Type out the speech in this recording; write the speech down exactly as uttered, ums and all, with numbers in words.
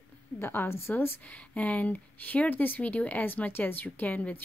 the answers and share this video as much as you can with